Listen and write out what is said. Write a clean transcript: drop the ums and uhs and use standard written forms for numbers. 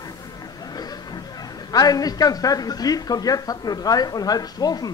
Ein nicht ganz fertiges Lied kommt jetzt, hat nur 3,5 Strophen.